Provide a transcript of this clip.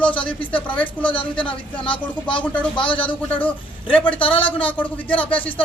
చదివిపిస్తే, private స్కూల్లో చదివితే నా కొడుకు బాగుంటాడు, బాగా చదువుకుంటాడు, రేపటి తరాలకు నా కొడుకు విద్యను అభ్యసిస్తాడు.